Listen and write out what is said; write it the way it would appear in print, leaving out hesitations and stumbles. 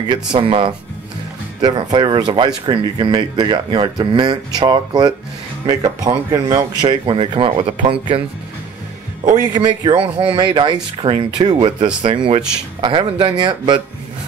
Get some different flavors of ice cream you can make. They got, you know, like the mint, chocolate. Make a pumpkin milkshake when they come out with a pumpkin. Or you can make your own homemade ice cream too with this thing, which I haven't done yet, but